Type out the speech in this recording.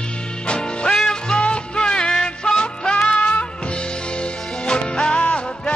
Seems so strange sometimes without a doubt.